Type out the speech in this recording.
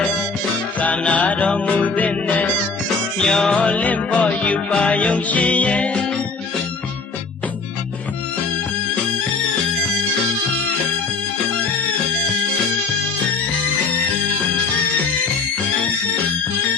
စာနာတော်မူတဲ့နဲ့ မျှော်လင့်ဖို့ယူပါယုံရှင်ရဲ့။